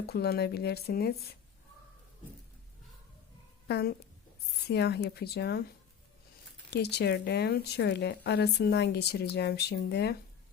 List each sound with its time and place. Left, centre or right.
0.1 s speech: left
3.7 s speech: left
6.7 s speech: left